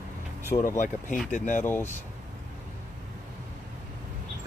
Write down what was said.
Sort of like a painted nettles.